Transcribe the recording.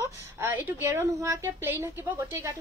এইটো গেৰ নোহোৱাকে প্লেইন থাকিব গোটেই গাটো।